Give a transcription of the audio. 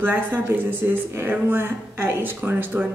Blacks have businesses, and everyone at each corner store.